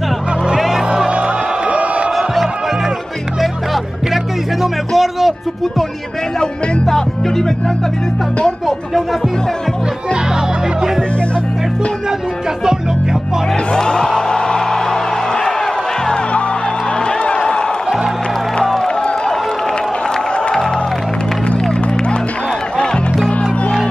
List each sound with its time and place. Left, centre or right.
0.6 s music: centre
1.1 s music: right
2.1 s music: centre
6.9 s speech: centre
8.5 s music: centre
13.7 s music: left
17.0 s music: left
18.6 s music: centre